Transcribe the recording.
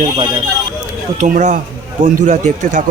বাজার। তো তোমরা বন্ধুরা দেখতে থাকো।